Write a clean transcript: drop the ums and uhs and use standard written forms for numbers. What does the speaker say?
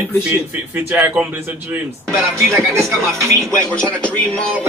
Fi try accomplish your dreams. But I feel like I just got my feet wet. We're trying to dream all.